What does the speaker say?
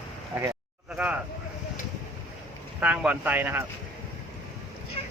โอเค แล้วก็ สร้างบอนไซนะครับ